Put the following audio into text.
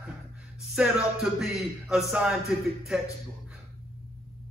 set up to be a scientific textbook.